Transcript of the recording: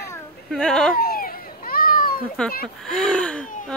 No.